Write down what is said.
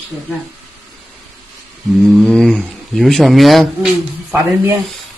嗯，油小面。嗯，发点面。